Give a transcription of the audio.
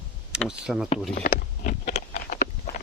Ось санаторій.